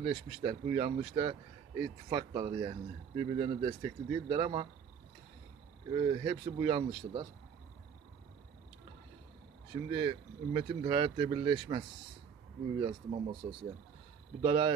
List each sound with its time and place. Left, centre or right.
0.0 s speech: right
5.9 s speech: right
9.8 s speech: right
12.8 s speech: right